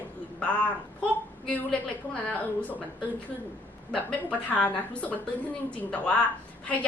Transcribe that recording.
อื่นบ้าง พวกริ้วเล็กๆ พวกนั้นนะเออรู้สึกมันตื้นขึ้น แบบไม่อุปทานนะ รู้สึกมันตื้นขึ้นจริง ๆ แต่ว่าพยายาม